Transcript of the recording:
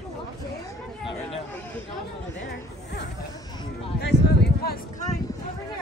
Not right now. Guys, wait, pause. Kai, over here.